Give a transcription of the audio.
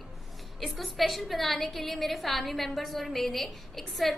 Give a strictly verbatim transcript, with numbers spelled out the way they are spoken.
इसको स्पेशल बनाने के लिए मेरे फैमिली मेम्बर्स और मैंने एक।